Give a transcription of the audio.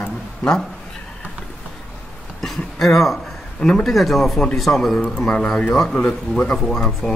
နော်။အဲ့တော့နံပါတ်1ကကျွန်တော် font တိဆောက်မယ်ဆိုအမှလာပြီးတော့လွယ်လွယ်ကူကူပဲ FON font။